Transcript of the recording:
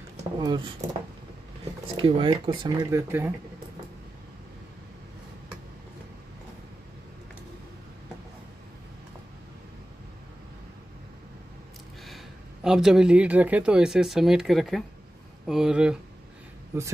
और इसकी वायर को समेट देते हैं। आप जब लीड रखें तो ऐसे समेट के रखें और उसे।